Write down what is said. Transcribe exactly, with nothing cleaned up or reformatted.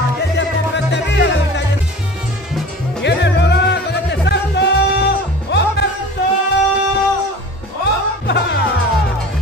Viene Roland con este salto. ¡Opa! ¡Opa!